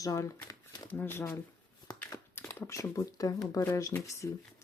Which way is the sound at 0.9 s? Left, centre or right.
Left.